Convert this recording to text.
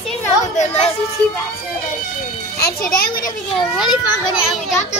Welcome to SCT Back to Adventure. And today we're going to be doing a really fun video, and we got the